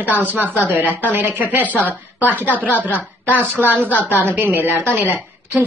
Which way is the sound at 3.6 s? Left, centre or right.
Right.